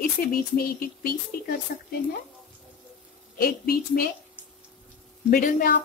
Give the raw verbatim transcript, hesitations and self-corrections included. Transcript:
इसे बीच में एक एक पीस भी कर सकते हैं। एक बीच में मिडल में आप।